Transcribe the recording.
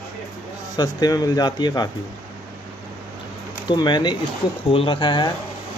सस्ते में मिल जाती है काफ़ी। तो मैंने इसको खोल रखा है।